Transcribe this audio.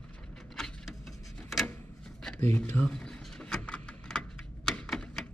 Theta.